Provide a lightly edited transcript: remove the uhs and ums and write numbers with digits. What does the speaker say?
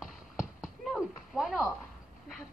No. Why not? You have